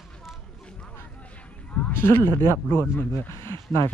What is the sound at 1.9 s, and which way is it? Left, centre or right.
Speech, left.